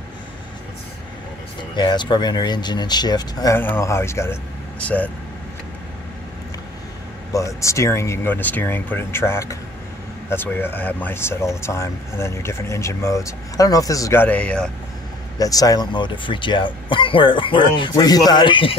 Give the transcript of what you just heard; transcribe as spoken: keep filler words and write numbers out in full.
That's all this other Yeah, it's probably under engine and shift. I don't know how he's got it set. But steering, you can go into steering, put it in track. That's the way I have mine set all the time. And then your different engine modes. I don't know if this has got a uh, that silent mode that freaked you out, where where, Oh, where you thought.